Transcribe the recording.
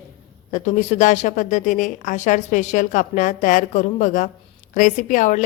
तर तुम्हीसुद्धा अशा पद्धतीने आषाढ स्पेशल कापण्या तयार करून बघा. रेसिपी आवडली.